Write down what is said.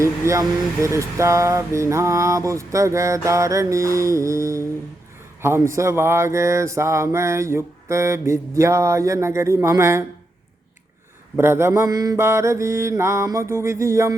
திவ்யம் திருஷ்டா வினா புஸ்தகதாரணி ஹம்சவாக சாமயுக்த வித்யாய நகரி மம. பிரதமம் பாரதி நாம து விதியம்.